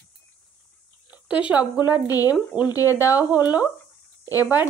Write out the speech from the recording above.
তো সবগুলো ডিম উল্টিয়ে দেওয়া হলো। এবার